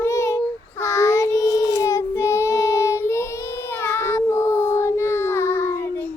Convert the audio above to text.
হারিয়ে ফেলি আপনার।